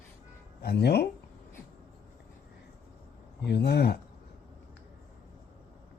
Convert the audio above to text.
안녕? 유나.